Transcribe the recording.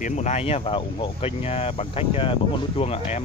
Tiến một like nhé và ủng hộ kênh bằng cách bấm vào nút chuông ạ. Em.